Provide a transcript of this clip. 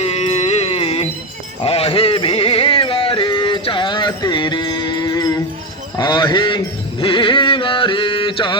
आहे भीवरेच्या तीरी, आहे भीवरेच्या.